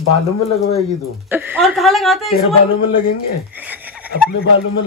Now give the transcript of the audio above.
बालों में लगवाएगी तू? और कहाँ लगाते हैं? तेरे बालों में लगेंगे? अपने बालों में।